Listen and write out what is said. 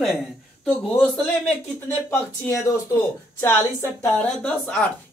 तो घोंसले में कितने पक्षी हैं दोस्तों? 40, 18, 10, 8।